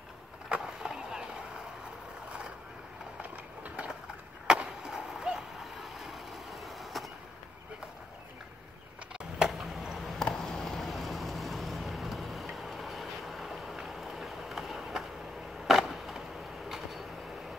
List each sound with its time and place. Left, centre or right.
0.6 s skateboard: centre
3.2 s train: right
4.8 s vehicle: centre
9.4 s a sound: centre
15.6 s skateboard: centre
16.6 s vehicle: centre